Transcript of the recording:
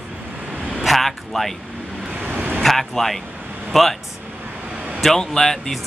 Pack light. Pack light. But don't let these